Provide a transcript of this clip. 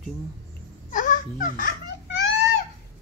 Dia mah. Ih.